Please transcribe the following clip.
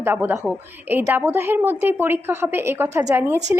দাবদাহ। এই দাবদাহের মধ্যেই পরীক্ষা হবে একথা জানিয়েছিলেন।